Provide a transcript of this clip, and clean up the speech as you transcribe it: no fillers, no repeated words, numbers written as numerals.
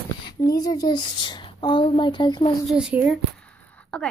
And these are just all of my text messages here. Okay.